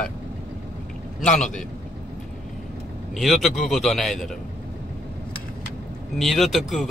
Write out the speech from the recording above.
なので、二度と食うことはないだろう。二度と食う。